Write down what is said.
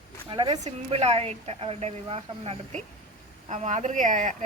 വളരെ സിമ്പിളായിട്ട് അവരുടെ വിവാഹം നടത്തി മാതൃകയായ.